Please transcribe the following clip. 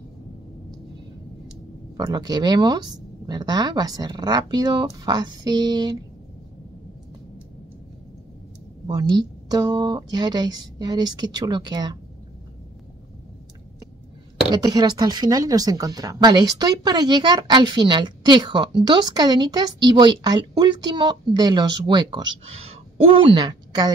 Por lo que vemos, ¿verdad? Va a ser rápido, fácil, bonito. Ya veréis qué chulo queda. Voy a tejer hasta el final y nos encontramos. Vale, estoy para llegar al final. Tejo dos cadenitas y voy al último de los huecos. Una